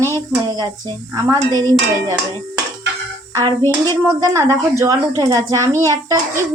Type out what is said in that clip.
অনেক হয়ে গেছে, আমার দেরি হয়ে যাবে। আর ভেন্ডির মধ্যে না দেখো জল উঠে গেছে। আমি একটা কি